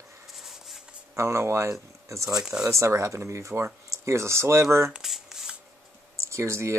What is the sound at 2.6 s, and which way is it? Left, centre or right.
Speech, right.